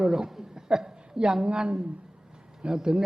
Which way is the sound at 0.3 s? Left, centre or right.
Centre.